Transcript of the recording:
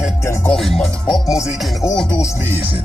Hetken kovimmat popmusiikin uutuusbiisit.